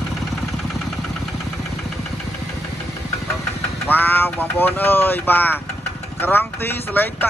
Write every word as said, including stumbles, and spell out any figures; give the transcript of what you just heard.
វ៉ាវបងប្អូនអើយបាទក្រង់ទីសលេង។